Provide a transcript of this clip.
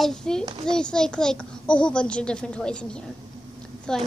There's like a whole bunch of different toys in here. So I